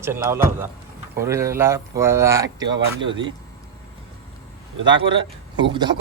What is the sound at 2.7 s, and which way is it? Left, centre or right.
Speech, right.